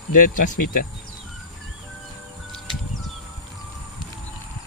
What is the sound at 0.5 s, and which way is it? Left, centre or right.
Speech, left.